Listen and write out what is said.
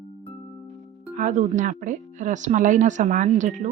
આ દૂધને આપણે રસમલાઈના સમાન જેટલું.